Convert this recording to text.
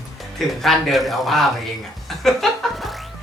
ถึงขั้นเดินไปเอาผ้ามาเองอะ